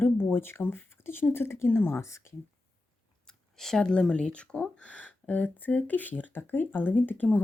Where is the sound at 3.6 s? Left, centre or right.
Centre.